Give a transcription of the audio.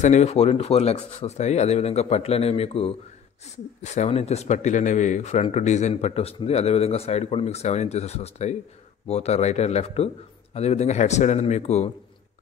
అనేవి 4x4 legs వస్తాయి. అదేవిధంగా పట్లు అనేవి మీకు 7 ఇంచెస్ పట్టీలు అనేవి ఫ్రంట్ డిజైన్ పట్టి వస్తుంది. అదేవిధంగా సైడ్ కూడా మీకు 7 ఇంచెస్ వస్తాయి, both are right and left. అదేవిధంగా హెడ్ సైడ్ అనేది మీకు